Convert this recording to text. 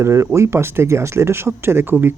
ওই পাশ থেকে আসলে এটা সবচেয়ে খুবই।